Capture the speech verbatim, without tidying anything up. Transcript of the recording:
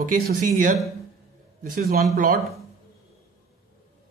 Okay, so see here, this is one plot.